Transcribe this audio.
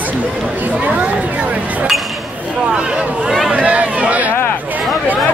You know you're a Trojan frog.